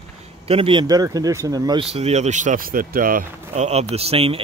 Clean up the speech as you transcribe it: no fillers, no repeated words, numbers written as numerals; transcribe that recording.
Going to be in better condition than most of the other stuff that of the same